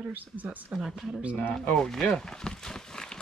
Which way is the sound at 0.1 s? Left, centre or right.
Right.